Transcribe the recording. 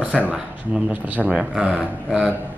lah. 19% Pak ya.